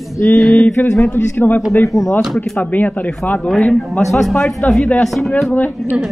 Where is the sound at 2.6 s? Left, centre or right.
Left.